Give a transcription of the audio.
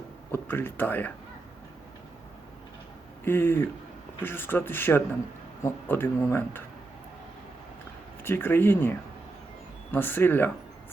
От прилітає. І хочу сказати ще один момент. В тій країні насилля.